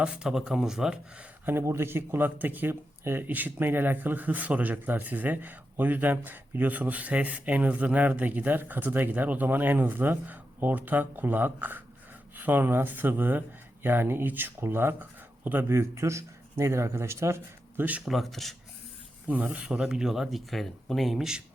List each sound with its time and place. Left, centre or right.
0.0 s speech: centre
1.5 s speech: right
18.0 s speech: centre
19.3 s speech: centre